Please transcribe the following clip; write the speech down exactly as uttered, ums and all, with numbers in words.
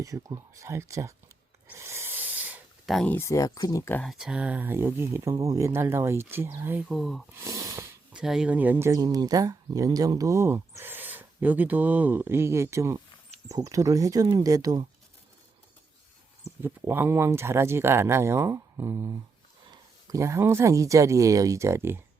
해주고 살짝 땅이 있어야 크니까. 자, 여기 이런 거 왜 날라와 있지? 아이고. 자, 이건 연정입니다. 연정도 여기도 이게 좀 복토를 해줬는데도 이게 왕왕 자라지가 않아요. 음, 그냥 항상 이 자리예요, 이 자리.